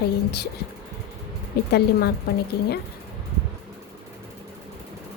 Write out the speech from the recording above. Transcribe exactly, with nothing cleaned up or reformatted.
Inch இப்படி தள்ளி mark பண்ணிக்கிங்க.